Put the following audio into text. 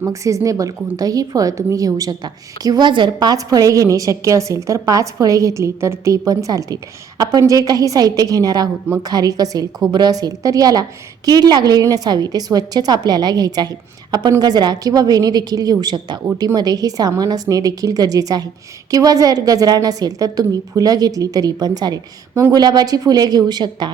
मग सीझनेबल कोणतंही फळ तुम्ही घेऊ शकता किंवा जर 5 फळे घेणे शक्य असेल तर 5 फळे घेतली तर ते पण चालतील. आपण जे काही साहित्य घेणार आहोत, मग खारीक असेल, खोबरं असेल, तर याला कीड लागलेली नसावी, ते स्वच्छच आपल्याला घ्यायचं आहे. आपण गजरा किंवा वेणी देखील घेऊ शकता. ओटीमध्ये हे सामान असणे देखील गरजेचं आहे किंवा जर गजरा नसेल तर तुम्ही फुलं घेतली तरी पण चालेल. मग गुलाबाची फुले घेऊ शकता.